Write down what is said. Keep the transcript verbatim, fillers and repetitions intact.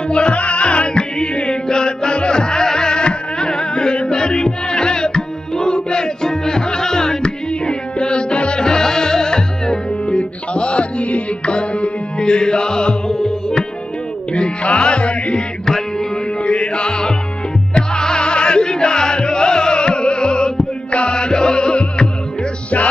सुबहानी का दर है, ये दर महबूब सुबहानी का दर है। भिखारी बन के आओ, भिखारी बन के आओ, ताजदारो गुलकारो।